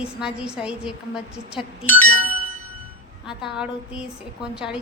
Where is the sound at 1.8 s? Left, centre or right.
Left.